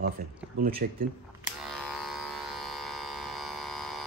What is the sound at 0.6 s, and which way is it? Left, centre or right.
Speech, right.